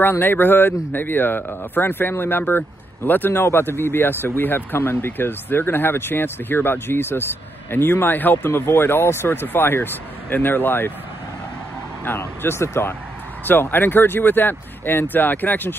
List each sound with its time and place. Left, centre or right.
0.0 s speech: left
12.0 s speech: left
13.5 s speech: left